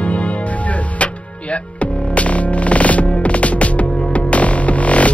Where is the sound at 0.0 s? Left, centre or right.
Left.